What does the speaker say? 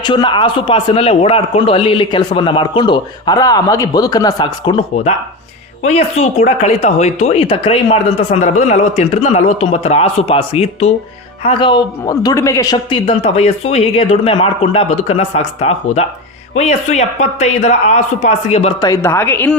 ರಾಯಚೂರಿನ ಆಸುಪಾಸಿನಲ್ಲೇ ಓಡಾಡಿಕೊಂಡು ಅಲ್ಲಿ ಇಲ್ಲಿ ಕೆಲಸವನ್ನ ಮಾಡಿಕೊಂಡು ಆರಾಮಾಗಿ ಬದುಕನ್ನ ಸಾಗಿಸ್ಕೊಂಡು ಹೋದ. ವಯಸ್ಸು ಕೂಡ ಕಳೀತಾ ಹೋಯಿತು. ಈತ ಕ್ರೈಮ್ ಮಾಡಿದಂಥ ಸಂದರ್ಭದಲ್ಲಿ 48ರಿಂದ 49ರ ಆಸುಪಾಸು ಇತ್ತು. ಆಗ ಒಂದು ದುಡಿಮೆಗೆ ಶಕ್ತಿ ಇದ್ದಂಥ ವಯಸ್ಸು. ಹೀಗೆ ದುಡಿಮೆ ಮಾಡಿಕೊಂಡ ಬದುಕನ್ನ ಸಾಗಿಸ್ತಾ ಹೋದ. ವಯಸ್ಸು 75ರ ಆಸುಪಾಸಿಗೆ ಬರ್ತಾ ಇದ್ದ ಹಾಗೆ.